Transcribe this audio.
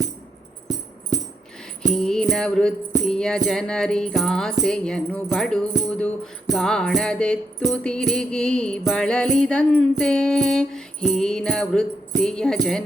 ಹೀನವೃತ್ತಿಯ ಜನರಿಗಾಸೆಯನು ಬಡುವುದು ಗಾಣದೆತ್ತು ತಿರುಗಿ ಬಳಲಿದಂತೆ. ಹೀನವೃತ್ತಿಯ ಜನ.